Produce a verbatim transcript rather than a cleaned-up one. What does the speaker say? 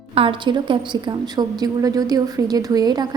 আর ছিল ক্যাপসিকাম। সবজিগুলো যদিও ফ্রিজে ধুয়েই রাখা।